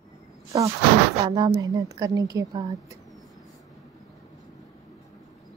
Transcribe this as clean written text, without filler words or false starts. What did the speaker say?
काफ़ी ज़्यादा मेहनत करने के बाद।